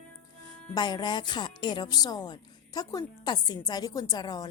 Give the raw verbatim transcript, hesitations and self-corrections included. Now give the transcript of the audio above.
ใบแรกค่ะ Eight of Swords ถ้าคุณตัดสินใจที่คุณจะรอ